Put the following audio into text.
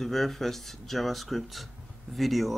The very first JavaScript video.